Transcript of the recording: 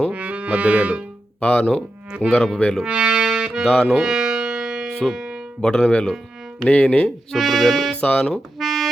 మధ్య వేలు, పాను ఉంగరపు వేలు, దాను బొటన వేలు, నీని చూపుడు వేలు, సాను.